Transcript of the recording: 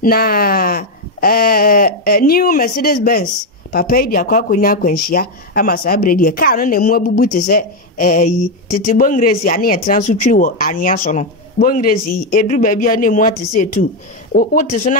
Na new Mercedes Benz papa yi de akɔ akɔnya akwanhyia ama saa berɛ deɛ kaa no na emu abubu te sɛ ɛyi tete bongresi a ne yɛtena so twiri wɔ anwea so no. Bongresi yi ɛduru baabi a na emu ate sɛ etu wote so na.